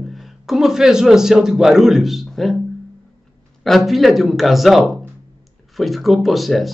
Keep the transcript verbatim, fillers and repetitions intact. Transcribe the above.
Como fez o ancião de Guarulhos, né? A filha de um casal foi, ficou possessa.